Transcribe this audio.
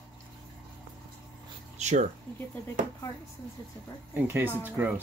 Sure. You get the bigger part since it's a birthday. In case it's gross.